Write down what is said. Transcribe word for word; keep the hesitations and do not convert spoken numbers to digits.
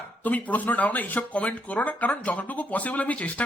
তুমি প্রশ্ন নাও না, এইসব কমেন্ট করো না, কারণ যতটুকু পসিবল আমি চেষ্টা।